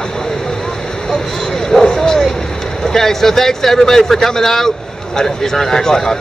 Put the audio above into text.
Oh shit, sorry. Okay, so thanks to everybody for coming out. These aren't actually copies.